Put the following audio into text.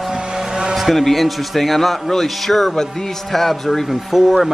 It's gonna be interesting. I'm not really sure what these tabs are even for.